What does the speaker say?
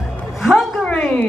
Hungary.